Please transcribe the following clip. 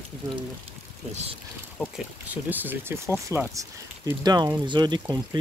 Very place. Okay, so this is it, a 4 flats. The down is already complete.